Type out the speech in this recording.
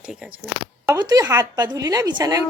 ঠিক আছে না বাবু, তুই হাত পা ধুলি না বিছানায়?